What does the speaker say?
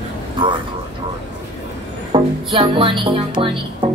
Young money, young money.